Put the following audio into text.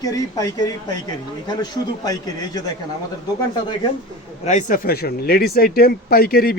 পাইকারি পাইকারি পাইকারি, এখানে শুধু পাইকারি। এই যে দেখেন আমাদের দোকানটা দেখেন, রাইসা fashion, ladies item পাইকারি।